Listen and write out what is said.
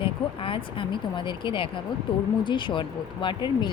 দেখো, আজ আমি তোমাদেরকে দেখাবো তরমুজের শরবত, ওয়াটারমেলন।